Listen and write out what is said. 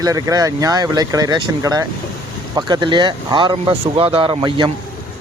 இருக்கிற நியாய விலைக்கடை, ரேஷன் கடை பக்கத்துலேயே ஆரம்ப சுகாதார மையம்.